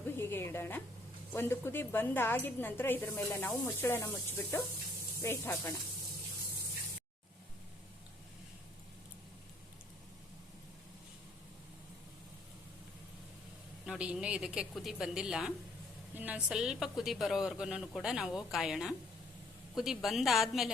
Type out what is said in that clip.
ಹೀಗೆ ಇಡೋಣ. ಒಂದು ಕುದಿ ಬಂದಾಗಿದ ನಂತರ ಇದ್ರ ಮೇಲೆ ನಾವು ಮುಚ್ಚಳನ ಮುಚ್ಚಿಬಿಟ್ಟು ವೆಯ್ಟ್ ಹಾಕೋಣ. ನೋಡಿ, ಇನ್ನೂ ಇದಕ್ಕೆ ಕುದಿ ಬಂದಿಲ್ಲ. ಇನ್ನೊಂದು ಸ್ವಲ್ಪ ಕುದಿ ಬರೋವರೆಗೂ ಕೂಡ ನಾವು ಕಾಯೋಣ. ಕುದಿ ಬಂದಾದ್ಮೇಲೆ.